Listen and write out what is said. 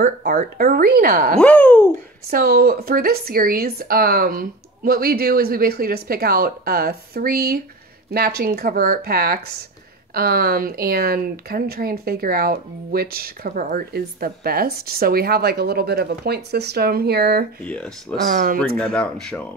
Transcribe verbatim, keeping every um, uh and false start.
Art Arena. Woo! So for this series, um, what we do is we basically just pick out uh, three matching cover art packs um, and kind of try and figure out which cover art is the best. So we have like a little bit of a point system here. Yes, let's um, bring that out and show them.